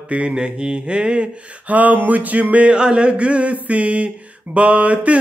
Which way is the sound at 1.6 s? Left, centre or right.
Right.